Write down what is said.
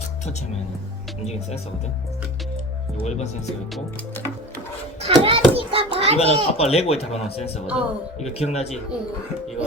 터치하면 움직이는 센서거든. 이거 1번 센서가 있고 강아지가 방에. 이거는 아빠 레고에 달아놓은 센서거든. 어. 이거 기억나지? 응. 이거.